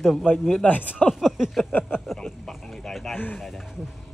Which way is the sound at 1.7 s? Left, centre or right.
Left.